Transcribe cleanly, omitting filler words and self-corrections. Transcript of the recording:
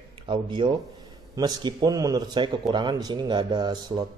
audio. Meskipun menurut saya kekurangan di sini nggak ada slot.